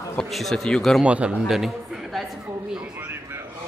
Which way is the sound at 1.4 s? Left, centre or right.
Centre.